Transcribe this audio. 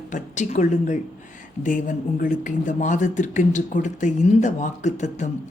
பற்றி கொள்ளுங்கள். தேவன் உங்களுக்கு இந்த மாதத்திற்கென்று கொடுத்த இந்த வாக்குத்தத்தம்.